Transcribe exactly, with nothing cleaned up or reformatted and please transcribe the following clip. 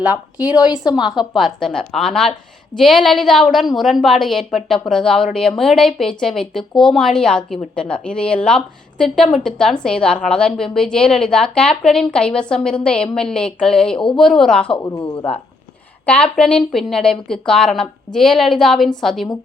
ஹீரோயிசமாக பார்த்தனர். ஆனால் ஜெயலலிதாவுடன் முரண்பாடு ஏற்பட்ட பிறகு அவருடைய மேடை பேச்சை வைத்து கோமாளி ஆக்கிவிட்டனர். இதையெல்லாம் திட்டமிட்டுத்தான் செய்தார்கள். அதன் பின்பு ஜெயலலிதா கேப்டனின் கைவசம் இருந்த எம்எல்ஏக்களை ஒவ்வொருவராக உருவுகிறார். கேப்டனின் பின்னடைவுக்கு காரணம் ஜெயலலிதாவின் சதி.